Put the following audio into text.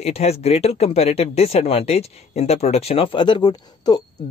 It has greater comparative disadvantage in the production of other good. तो